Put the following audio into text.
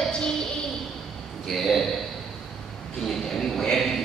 PE. Good. Can you tell me where do you